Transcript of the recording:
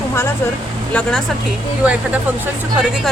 तुम्हाला जर लग्नासाठी किंवा एखाद्या फंक्शनची खरेदी.